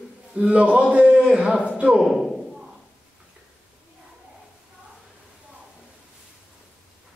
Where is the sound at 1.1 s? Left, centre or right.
Centre.